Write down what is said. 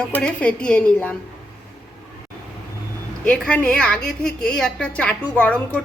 করে ফেটিয়ে নিলাম। এখানে আগে থেকেই একটা চাটু গরম।